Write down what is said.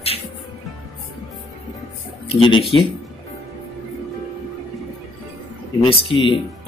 ये देखिए, मैं इसकी